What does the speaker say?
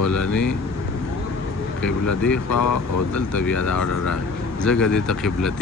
اولنې قبله دې خوا او دلته بیا دا اړه راغی، ځکه دې ته قبلتین.